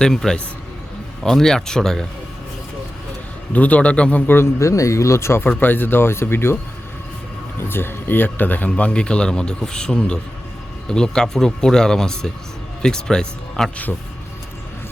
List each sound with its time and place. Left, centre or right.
0.0 s speech: centre
3.5 s a man's voice: left
4.6 s speech: left
5.5 s speech: left
7.6 s speech: left; by 13.8 s centre